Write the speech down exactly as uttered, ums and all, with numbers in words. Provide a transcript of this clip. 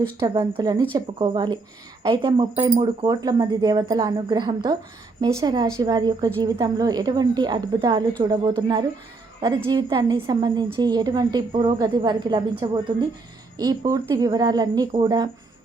అదృష్టవంతులని చెప్పుకోవాలి. అయితే ముప్పై మూడు కోట్ల మంది దేవతల అనుగ్రహంతో మేషరాశి వారి యొక్క జీవితంలో ఎటువంటి అద్భుతాలు చూడబోతున్నారు, వారి జీవితాన్ని సంబంధించి ఎటువంటి పురోగతి వారికి లభించబోతుంది, ఈ పూర్తి వివరాలన్నీ కూడా.